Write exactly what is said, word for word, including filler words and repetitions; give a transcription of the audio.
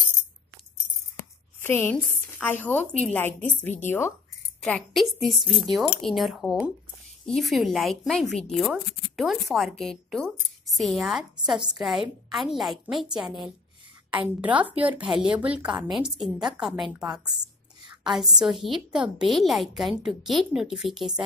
Friends, I hope you like this video. Practice this video in your home. If you like my video, don't forget to share, subscribe and like my channel, and drop your valuable comments in the comment box. Also hit the bell icon to get notification.